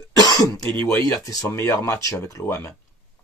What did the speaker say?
Elye Wahi, il a fait son meilleur match avec l'OM.